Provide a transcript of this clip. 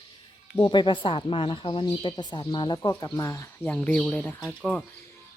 โบไปปราสาทมานะคะ วันนี้ไปปราสาทมาแล้วก็กลับมาอย่างเร็วเลยนะคะ ก็